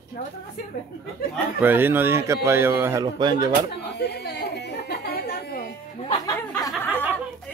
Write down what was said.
La otra no sirve. Pues sí, nos dicen que para llevar, se los pueden llevar.